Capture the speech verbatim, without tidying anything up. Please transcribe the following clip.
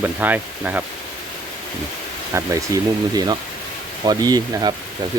Tie นะครับ นี่หัดใบสีมุมจังซี่เนาะ พอดีนะครับก็คือ